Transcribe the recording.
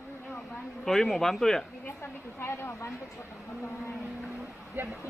Dia mau bantu. Chloe mau bantu ya? Dia biasa bikin sayur, dia mau bantu potong-potong. Dia bikin.